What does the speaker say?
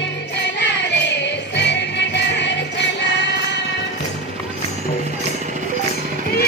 चला रे, सरना डहर चला।